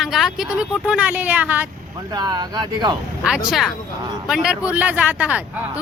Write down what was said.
सांगा की तुम्ही कुठून आलेले आहात? गादेगाव. अच्छा, पंढरपूरला जात आहात.